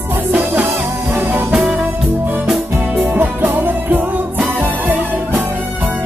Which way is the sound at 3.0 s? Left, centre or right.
Right.